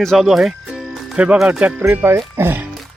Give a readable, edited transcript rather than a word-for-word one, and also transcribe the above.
चालू आहे. हे बघा, ट्रॅक्टर येत आहे.